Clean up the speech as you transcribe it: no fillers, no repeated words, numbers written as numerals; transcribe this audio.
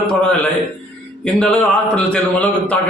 பரவாயில்லை. இந்த அளவு ஹாஸ்பிட்டல் செல்லும் அளவுக்கு தாக்கம்.